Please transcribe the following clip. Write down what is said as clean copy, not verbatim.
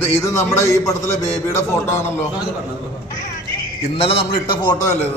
ഇത് നമ്മുടെ ഈ പടത്തിലെ ബേബിയുടെ ഫോട്ടോ ആണല്ലോ. ഇന്നലെ നമ്മൾ ഇട്ട ഫോട്ടോ അല്ലേ ഇത്?